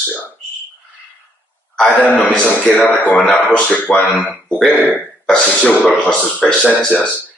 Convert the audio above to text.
Ara només em queda recomanar-vos que quan pugueu passegeu pels nostres paisatges.